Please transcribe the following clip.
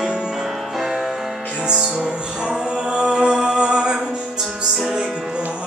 It's so hard to say goodbye.